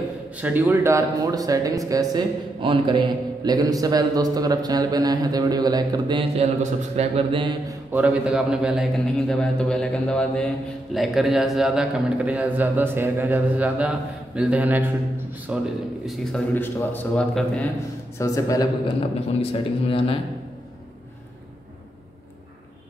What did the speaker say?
Schedule dark mode settings कैसे on करें। लेकिन उससे पहले दोस्तों, अगर आप चैनल पर नए हैं तो वीडियो को लाइक कर दें, चैनल को सब्सक्राइब कर दें और अभी तक आपने बेल आइकन नहीं दबाया तो बेल आइकन दबा दें। लाइक करें ज़्यादा से ज़्यादा, कमेंट करें ज़्यादा से ज़्यादा, शेयर करें ज़्यादा से ज़्यादा। मिलते हैं नेक्स्ट, सॉरी, इसी के साथ वीडियो शुरुआत करते हैं। सबसे पहले आपको करना अपने फ़ोन की सेटिंग्स में जाना है।